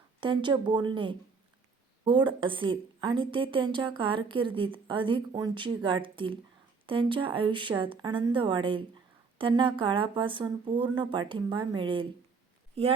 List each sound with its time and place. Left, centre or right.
0.2 s a woman's voice: centre